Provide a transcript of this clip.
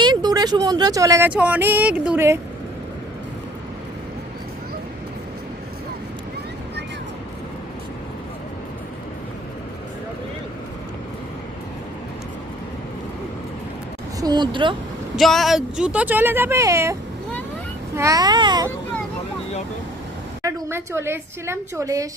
দূরে সমুদ্র চলে গেছে, অনেক দূরে। সমুদ্র, জুতো চলে যাবে। হ্যাঁ, রুমে চলে এসেছিলাম, চলে এসে।